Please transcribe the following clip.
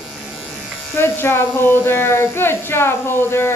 Good job, Holder. Good job, Holder.